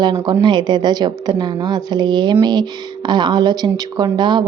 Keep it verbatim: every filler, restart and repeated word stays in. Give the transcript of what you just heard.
అనుకున్న ఏదేదో చెప్తున్నాను. అసలు ఏమీ ఆలోచించకుండా.